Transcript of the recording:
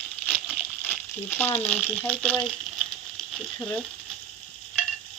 ही पानं ती आहेत वाईट खरं.